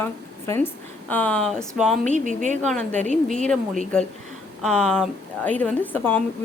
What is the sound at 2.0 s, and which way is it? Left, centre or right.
Speech, right.